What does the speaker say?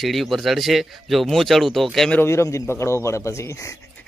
સીડી ઉપર ચડશે. જો હું ચડું તો કેમેરો વિરમજીને પકડવો પડે પછી.